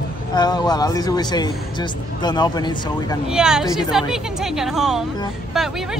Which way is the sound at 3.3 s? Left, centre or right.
Centre.